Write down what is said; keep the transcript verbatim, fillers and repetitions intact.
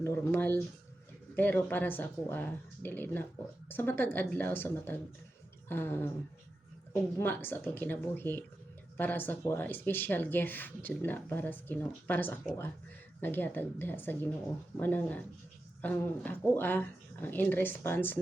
Normal. Pero para sa akoa, dili na ko sa matag adlaw, sa matag uh, ugma sa atong kinabuhi, para sa akoa special gift jud na para sa Ginoo, para sa akoa nga gihatag diha sa Ginoo. Mao na nga ang akoa, ang in response.